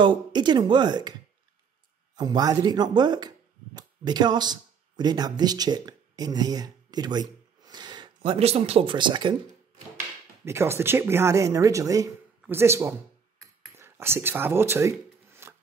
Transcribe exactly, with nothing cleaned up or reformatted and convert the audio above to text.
So it didn't work. And why did it not work? Because we didn't have this chip in here, did we? Let me just unplug for a second, because the chip we had in originally was this one, a six five oh two.